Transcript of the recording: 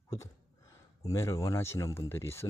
구매를 원하시는 분들이 있으면.